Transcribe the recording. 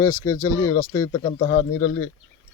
ಸ್ಕೇಜಲ್ಲಿ ರಸ್ತೆ ಇರ್ತಕ್ಕಂತಹ ನೀರಲ್ಲಿ.